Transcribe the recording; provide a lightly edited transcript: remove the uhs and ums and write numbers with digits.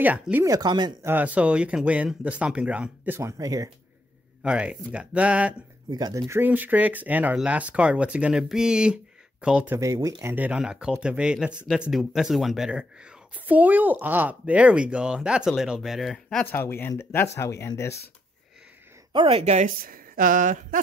Yeah, leave me a comment so you can win the Stomping Ground. This one right here. All right, we got that. We got the Dreamstrix and our last card. What's it gonna be? Cultivate. We ended on a Cultivate. Let's do one better. Foil up. There we go. That's a little better. That's how we end. That's how we end this. All right, guys. That's